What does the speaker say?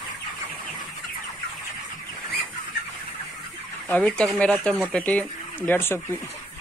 अभी तक मेरा तो मोर्टेलिटी 150।